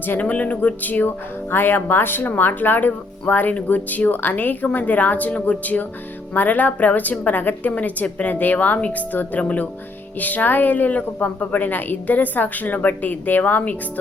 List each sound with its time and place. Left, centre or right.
0.0 s speech: left